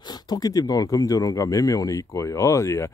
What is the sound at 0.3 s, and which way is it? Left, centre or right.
Speech, left.